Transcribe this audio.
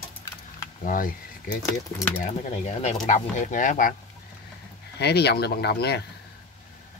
Rồi kế tiếp mình gã mấy cái này ra, cái này bằng đồng thiệt nha các bạn, hai cái dòng này bằng đồng nha.